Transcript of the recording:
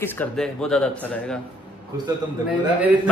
किस कर दे, वो ज्यादा अच्छा रहेगा। खुश तो तुम देखो।